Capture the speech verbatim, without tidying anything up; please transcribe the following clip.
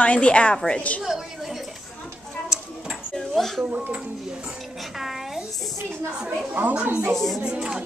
Find the average. Has.